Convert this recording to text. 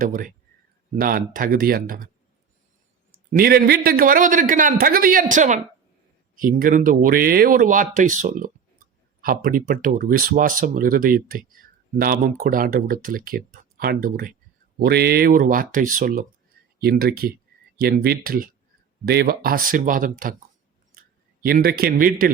ஆண்டவரே, நான் தகுதியற்றவன். நீர் என் வீட்டுக்கு வருவதற்கு நான் தகுதியற்றவன். இங்கிருந்து ஒரே ஒரு வார்த்தை சொல்லும். அப்படிப்பட்ட ஒரு விசுவாசம், ஒரு இருதயத்தை நாமும் கூட ஆண்டவரிடத்தில் கேட்போம். ஆண்டவரே, ஒரே ஒரு வார்த்தை சொல்லும், இன்றைக்கு என் வீட்டில் தேவ ஆசீர்வாதம் தங்கும். இன்றைக்கு என் வீட்டில்.